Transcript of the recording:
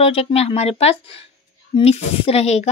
Project में हमारे पास miss रहेगा।